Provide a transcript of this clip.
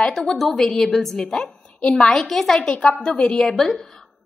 है तो वो दो वेरिएबल्स लेता है। In my case I take up the variable.